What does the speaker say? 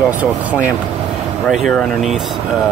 Also a clamp right here underneath.